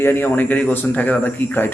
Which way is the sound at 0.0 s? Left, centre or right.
Left.